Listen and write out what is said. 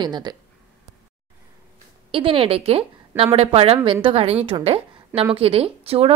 ഇതിനിടയ്ക്ക് നമ്മുടെ പഴം വെന്തു കഴിഞ്ഞിട്ടുണ്ട്. നമുക്കിത് ചൂടോ.